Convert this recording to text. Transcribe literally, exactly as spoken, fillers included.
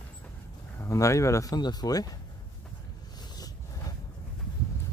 On arrive à la fin de la forêt.